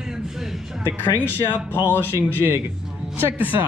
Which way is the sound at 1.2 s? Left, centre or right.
Right.